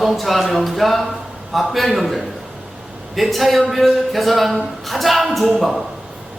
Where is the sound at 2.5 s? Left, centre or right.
Centre.